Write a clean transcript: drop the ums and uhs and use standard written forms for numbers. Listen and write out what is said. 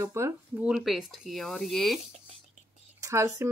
ऊपर वूल पेस्ट की है। और ये हर।